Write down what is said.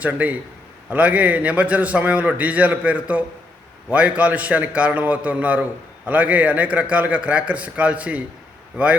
అలాగే నిమజ్జన సమయంలో డీజేల పేరుతో వాయు కాలుష్యానికి కారణమవుతున్నారు. అలాగే అనేక రకాలుగా క్రాకర్స్ కాల్చి వాయు.